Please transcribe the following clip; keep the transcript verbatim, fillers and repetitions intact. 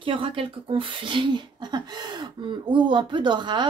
Qu'il y aura quelques conflits ou un peu d'orage.